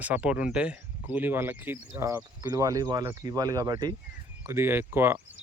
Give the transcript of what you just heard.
Support ఉంటే కూలీ వాళ్ళకి పిలవాలి, వాళ్ళకి ఇవ్వాలి కాబట్టి కొద్దిగా ఎక్కువ.